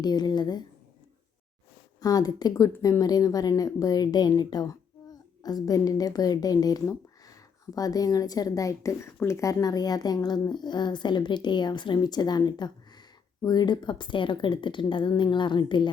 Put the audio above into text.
വീഡിയോയിലുള്ളത്. ആദ്യത്തെ good memory എന്ന് പറയുന്നത് ബർത്ത്ഡേ ആണ് കേട്ടോ. ഹസ്ബൻഡിന്റെ ബർത്ത്ഡേ ഉണ്ടായിരുന്നു. അപ്പോൾ അത് ഞങ്ങൾ ചെറുതായിട്ട് പുള്ളിക്കാരനറിയാതെ ഞങ്ങളൊന്ന് സെലിബ്രേറ്റ് ചെയ്യാൻ ശ്രമിച്ചതാണ് കേട്ടോ. വീട് ഇപ്പം അപ്സ്റ്റെയറൊക്കെ എടുത്തിട്ടുണ്ട്, അതൊന്നും നിങ്ങൾ അറിഞ്ഞിട്ടില്ല.